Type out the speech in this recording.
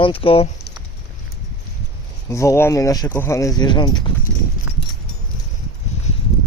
Zwierzątko. Wołamy nasze kochane zwierzątko.